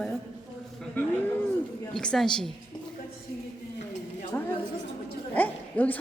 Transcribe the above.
익산시. 에? 여기.